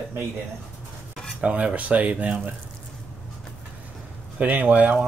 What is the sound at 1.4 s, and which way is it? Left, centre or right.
Speech, right.